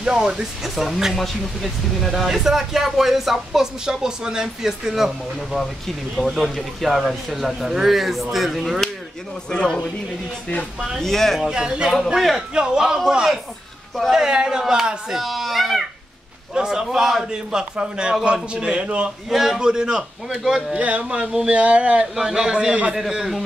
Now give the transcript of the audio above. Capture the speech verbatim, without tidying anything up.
Yo, this is some new machine we get still in the daddy. Yes, that car boy is a bus, me shall bust one them face still now. No, man, we never have a kill him because we don't get the car and sell that. And real still, real. You know, so yo. We deal with it still. Yeah. Wait, yo, what boy? There, the boss. Just a forward him back from the country there, you know. Yeah. Mommy good, you know. Mommy good? Yeah, man, mommy alright, man. No, but you ever dead for mommy.